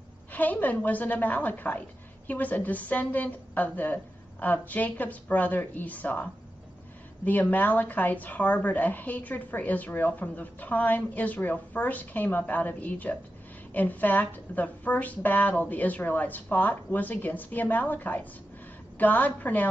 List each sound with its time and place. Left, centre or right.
0.3 s speech: left
7.2 s speech: left